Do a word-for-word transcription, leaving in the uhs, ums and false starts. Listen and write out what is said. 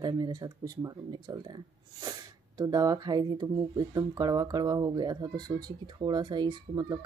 है मेरे साथ, कुछ मालूम नहीं चलता है। तो दवा खाई थी तो मुंह एकदम कड़वा कड़वा हो गया था, तो सोची कि थोड़ा सा इसको मतलब।